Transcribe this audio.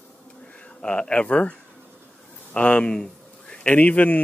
Ever. And even